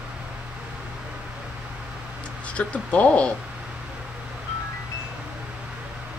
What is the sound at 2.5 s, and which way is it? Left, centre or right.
Speech, left.